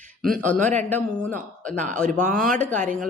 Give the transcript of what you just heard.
ഒന്നോ രണ്ടോ മൂന്നോ ഒരുപാട് കാര്യങ്ങൾ.